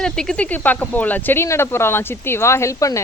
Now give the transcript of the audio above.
திக்கு திக்கு பார்க்க போகல, செடி நட போறாளாம் சித்தி, வா ஹெல்ப் பண்ணு.